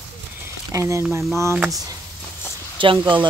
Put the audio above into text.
And then my mom's jungle.